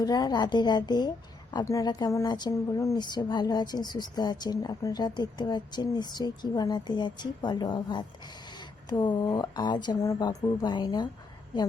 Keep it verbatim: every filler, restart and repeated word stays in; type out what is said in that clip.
বন্ধুরা, রাধে রাধে। আপনারা কেমন আছেন বলুন? নিশ্চয়ই ভালো আছেন, সুস্থ আছেন। আপনারা দেখতে পাচ্ছেন নিশ্চয়ই কি বানাতে যাচ্ছি, পলোয়া ভাত। তো আজ আমার বাবুর বায়না।